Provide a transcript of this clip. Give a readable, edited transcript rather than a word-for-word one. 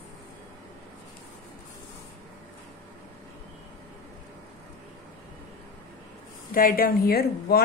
Write down here 1.